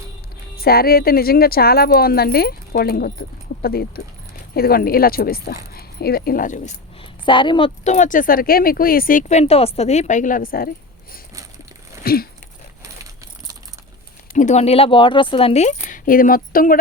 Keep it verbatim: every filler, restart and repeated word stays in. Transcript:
శారీ అయితే నిజంగా చాలా బాగుందండి. ఫోల్డింగ్ వద్దు, ఉప్పదీయద్దు. ఇదిగోండి, ఇలా చూపిస్తా, ఇది ఇలా చూపిస్తా. శారీ మొత్తం వచ్చేసరికి మీకు ఈ సీక్వెంట్తో వస్తుంది. పైకి లాగా శారీ. ఇదిగోండి, ఇలా బార్డర్ వస్తుందండి. ఇది మొత్తం కూడా.